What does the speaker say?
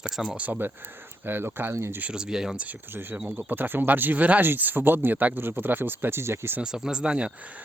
Tak samo osoby lokalnie gdzieś rozwijające się, którzy się potrafią bardziej wyrazić swobodnie, tak? Którzy potrafią splecić jakieś sensowne zdania.